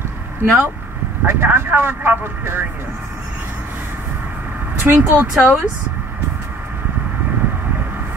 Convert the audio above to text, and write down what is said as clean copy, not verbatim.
No. I'm having problems hearing you. Twinkle Toes?